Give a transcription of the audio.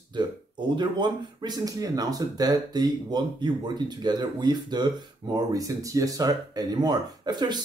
The older one recently announced that they won't be working together with the more recent TSR anymore, after